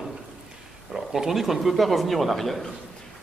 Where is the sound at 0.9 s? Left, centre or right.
Centre.